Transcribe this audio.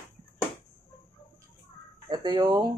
Ito yung